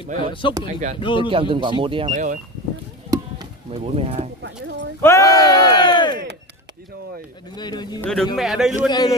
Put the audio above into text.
Sốc anh cả. Tiết kiệm từng quả một đi em. Mấy rồi? 14 12. Đi thôi. Tôi đứng mẹ đây luôn đi.